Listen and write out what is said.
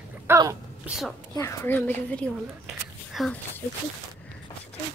So yeah, we're gonna make a video on that. Stay tuned. Stay tuned.